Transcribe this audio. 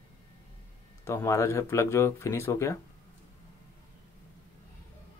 तो हमारा जो है प्लग जो फिनिश हो गया।